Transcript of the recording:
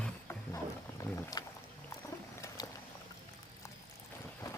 นี่ครับ